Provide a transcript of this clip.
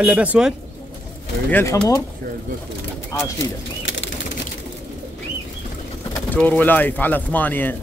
باسود يا الحمر عاشيله. تور ولايف على 8.